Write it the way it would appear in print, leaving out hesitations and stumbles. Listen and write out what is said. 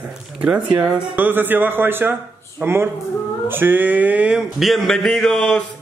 Gracias. Todos hacia abajo, Aisha. Amor. Sí. Bienvenidos.